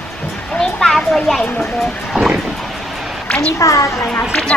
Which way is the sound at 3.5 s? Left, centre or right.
Left.